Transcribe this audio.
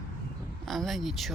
Але нічого.